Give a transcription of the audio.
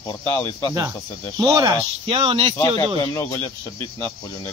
Portal, ispratim šta se dešava. Moraš, htjeo ne htio doći. Svakako je mnogo ljepše biti napolju nego.